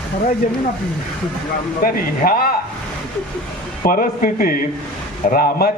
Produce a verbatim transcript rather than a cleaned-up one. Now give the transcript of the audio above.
खरं जमीन आपली. तर ह्या परिस्थितीत रामा.